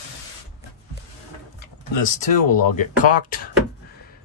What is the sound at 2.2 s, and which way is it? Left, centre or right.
Speech, left.